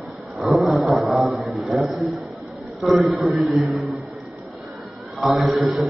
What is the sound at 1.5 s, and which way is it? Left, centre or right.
A man's voice, centre.